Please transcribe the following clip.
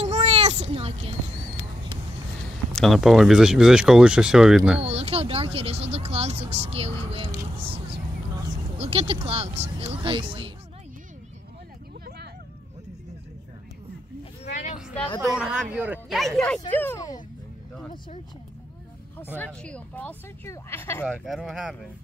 Glass. No, I can't. Она, по-моему, без очков лучше всего видно. Oh, look how dark it is. All the clouds look scary, wary. Look at the clouds. They look like waves. What is this, Lisa? I don't have your Yeah, I do. I'll search him. I'll search you, but I'll search your ass. Look, I don't have it.